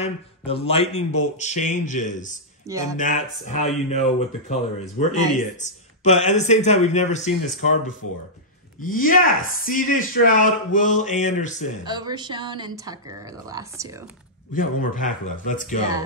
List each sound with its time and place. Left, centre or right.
0.0 s speech: centre
2.7 s speech: centre
3.0 s speech: left
9.0 s speech: left
11.8 s speech: centre
14.5 s speech: left